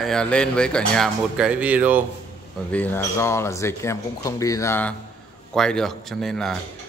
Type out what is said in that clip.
Lên với cả nhà một cái video, bởi vì là do là dịch em cũng không đi ra quay được, cho nên là.